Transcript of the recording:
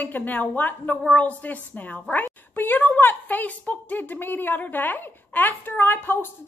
Thinking now, what in the world's this now, right? But you know what Facebook did to me the other day? After I posted